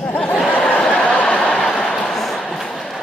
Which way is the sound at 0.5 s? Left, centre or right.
Left.